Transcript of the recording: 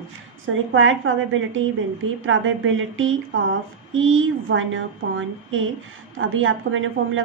So required probability will be probability of E1 upon A. तो अभी आपको मैंने फॉर्मूला।